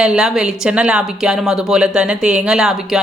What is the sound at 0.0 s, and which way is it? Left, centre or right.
A woman's voice, centre.